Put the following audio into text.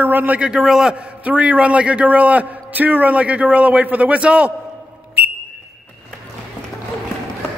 Run like a gorilla. 3, run like a gorilla. 2, run like a gorilla. Wait for the whistle.